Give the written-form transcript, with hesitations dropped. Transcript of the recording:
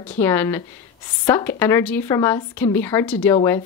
Can suck energy from us, can be hard to deal with.